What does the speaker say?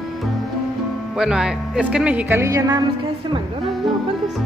Bueno, es que en Mexicali ya nada más queda este McDonald's, ¿no? ¿Cuántos?